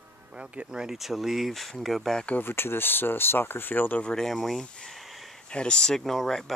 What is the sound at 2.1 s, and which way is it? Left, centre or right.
Speech, left.